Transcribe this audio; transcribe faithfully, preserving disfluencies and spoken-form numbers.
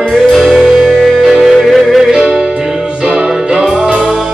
Great is our God.